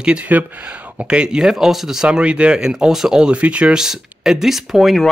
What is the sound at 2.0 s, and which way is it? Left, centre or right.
Speech, right.